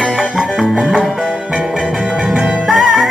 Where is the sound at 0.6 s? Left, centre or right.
Centre.